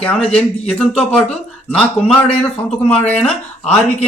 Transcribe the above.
కేవలం ఇతనితో పాటు నా కుమారుడైన సొంత కుమారుడైన ఆర్వికే.